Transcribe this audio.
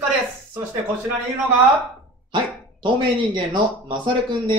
です。そしてこちらにいるのが、はい、透明人間のまさるくん。